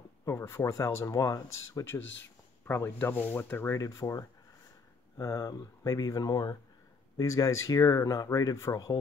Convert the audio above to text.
over 4,000 watts, which is probably double what they're rated for, maybe even more. These guys here are not rated for a whole